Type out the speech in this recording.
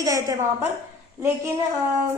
गए थे वहां पर, लेकिन।